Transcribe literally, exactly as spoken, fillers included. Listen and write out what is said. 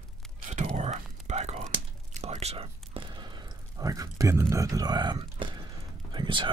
Fedora back on, like so. Like being the nerd that I am, I think it's